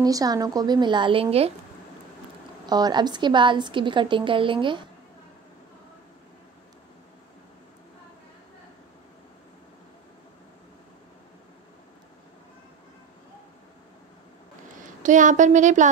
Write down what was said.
निशानों को भी मिला लेंगे और अब इसके बाद इसकी भी कटिंग कर लेंगे। तो यहाँ पर मेरे